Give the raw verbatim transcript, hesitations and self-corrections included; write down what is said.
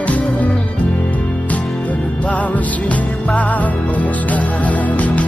But you probably see my other side.